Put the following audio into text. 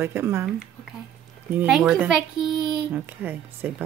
Look at Mom. Okay. Thank You need more you, than Becky. Okay. Say bye.